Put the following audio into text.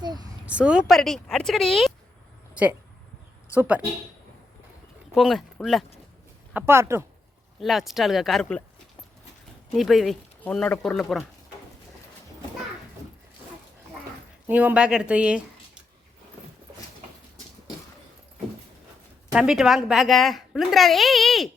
Super D, அடிச்சுக்கடி. சரி, super. போங்க உள்ள. அப்பா வரட்டும். எல்லாம் வச்சுட்டாளுங்க காருக்குள்ளே. நீ போய் வை உன்னோட பொருளை போகிறோம். நீ உன் பேக் எடுத்து வை. தம்பிட்டு வாங்க பேக்கை. விழுந்துறாதே. ஏய் ஏய்.